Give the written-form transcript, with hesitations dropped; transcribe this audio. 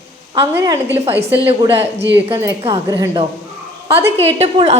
അങ്ങനെയാണെങ്കിൽ ഫൈസലിന്റെ കൂടെ ജീവിക്കാൻ നിനക്ക് ആഗ്രഹമുണ്ടോ? അത് കേട്ടപ്പോൾ.